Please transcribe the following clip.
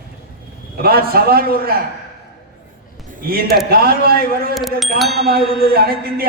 சவால் விடுறார். இந்த கால்வாய் வருவதற்கு காரணமாக இருந்தது அனைத்து இந்திய.